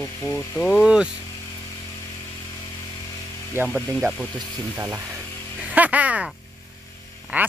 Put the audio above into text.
Putus. Yang penting nggak putus cinta lah.